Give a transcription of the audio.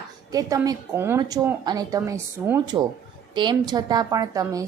કે તમે કોણ છો અને તમે શું છો, તેમ છતાં પણ તમે.